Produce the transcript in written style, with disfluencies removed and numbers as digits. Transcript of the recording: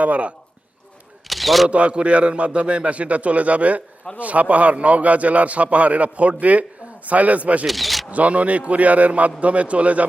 করতোয়া কুরিয়ারের মাধ্যমে মেশিনটা চলে যাবে সাপাহার, নওগাঁ জেলার সাপাহার। এটা 4D silence machine. জননী কুরিয়ারের মাধ্যমে চলে যাবে।